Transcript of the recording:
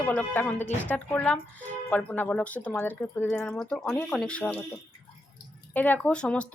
ব্লগটা এখন থেকে স্টার্ট করলাম। কল্পনা ব্লগসে তোমাদেরকে প্রতিদিনের মতো অনেক অনেক স্বাগত। এ দেখো সমস্ত।